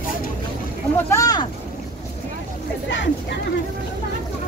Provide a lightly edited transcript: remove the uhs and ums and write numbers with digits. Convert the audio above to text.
ام.